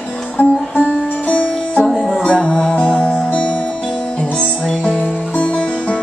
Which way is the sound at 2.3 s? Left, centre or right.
Left.